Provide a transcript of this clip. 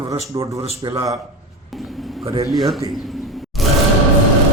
વર્ષ દોઢ વર્ષ પહેલાં કરેલી હતી.